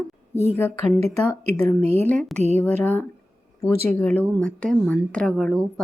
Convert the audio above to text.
ಈಗ ಖಂಡಿತ ಇದರ ಮೇಲೆ ದೇವರ ಪೂಜೆಗಳು ಮತ್ತು ಮಂತ್ರಗಳು.